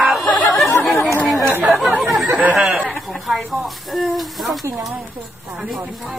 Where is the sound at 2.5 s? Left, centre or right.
Centre.